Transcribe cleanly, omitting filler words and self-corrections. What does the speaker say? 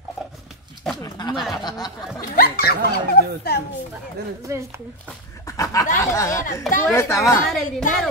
Dale, Dayana, dale, Cuesta, va. El dinero.